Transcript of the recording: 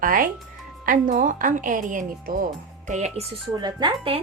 Ay ano ang area nito? Kaya isusulat natin.